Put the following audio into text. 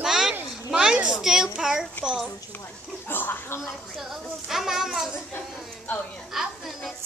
Mine's still purple. I'm almost done. Oh, yeah. I finished.